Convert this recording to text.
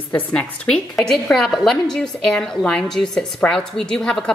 This next week. I did grab lemon juice and lime juice at Sprouts. We do have a couple